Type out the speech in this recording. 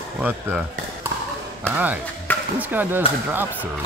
What the? All right, this guy does the drop serve.